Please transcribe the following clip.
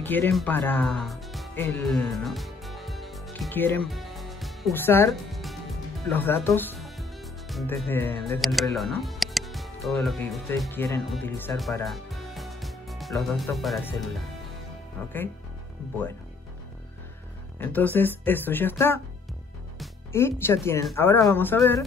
Quieren para el, ¿no? Que quieren usar los datos desde el reloj, ¿no? Todo lo que ustedes quieren utilizar para los datos para el celular. ¿Ok? Bueno. Entonces, esto ya está. Y ya tienen. Ahora vamos a ver.